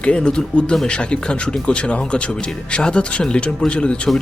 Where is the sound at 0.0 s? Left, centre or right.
Left.